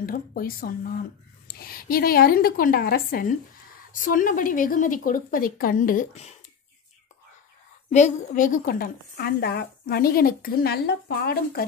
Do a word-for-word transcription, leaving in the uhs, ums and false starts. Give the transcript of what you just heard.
என்றும் பொய் சொன்னான். இதை அறிந்து கொண்ட அரசன் சொன்னபடி வெகுமதி கொடுப்பதைக் கண்டு வெகு வெகு கொண்டான். அந்த வணிகனுக்கு நல்ல பாடம்.